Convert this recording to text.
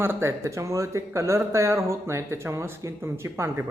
मारतायत, त्याच्यामुळे ते कलर तयार होत नाही, त्याच्यामुळे स्किन तुमची पांढरी पडते.